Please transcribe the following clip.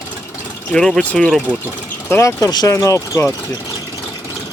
І робить свою роботу. Трактор ще на обкатці.